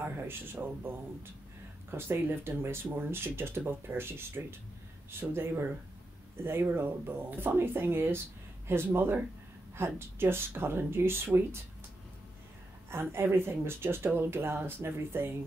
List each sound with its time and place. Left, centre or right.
0.0 s speech: right
12.9 s speech: right